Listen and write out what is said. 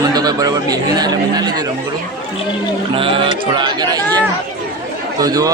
મને તો કોઈ બરોબર બેસી ના, એટલે મેં ના લીધું રમકડું. અને થોડા આગળ આવી ગયા તો જો.